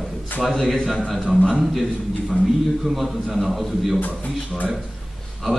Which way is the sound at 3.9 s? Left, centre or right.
Left.